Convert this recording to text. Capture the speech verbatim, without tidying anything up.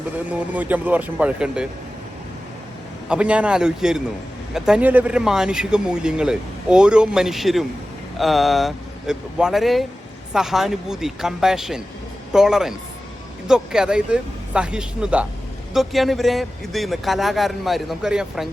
നൂറ് നൂറ്റമ്പത് വർഷം പഴക്കമുണ്ട്. അപ്പം ഞാൻ ആലോചിക്കായിരുന്നു, തന്നെയല്ല ഇവരുടെ മാനുഷിക മൂല്യങ്ങൾ, ഓരോ മനുഷ്യരും ആ, വളരെ സഹാനുഭൂതി, കമ്പാഷൻ, ടോളറൻസ്, ഇതൊക്കെ, അതായത് സഹിഷ്ണുത, ഇതൊക്കെയാണ് ഇവരെ ഇത് ചെയ്യുന്നത്. കലാകാരന്മാർ, നമുക്കറിയാം, ഫ്രഞ്ച്.